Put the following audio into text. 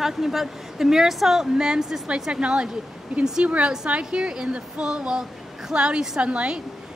Talking about the Mirasol MEMS display technology. You can see we're outside here in the full, well, cloudy sunlight.